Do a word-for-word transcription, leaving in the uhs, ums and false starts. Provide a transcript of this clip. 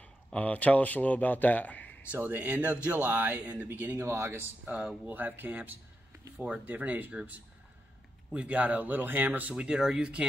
Uh, tell us a little about that. So the end of July and the beginning of August, uh, we'll have camps for different age groups. We've got a little hammer. So we did our youth camp.